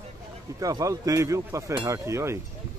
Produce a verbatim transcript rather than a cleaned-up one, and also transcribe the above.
E cavalo tem, viu? Pra ferrar aqui, olha aí.